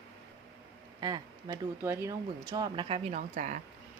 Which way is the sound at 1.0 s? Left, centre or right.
Centre.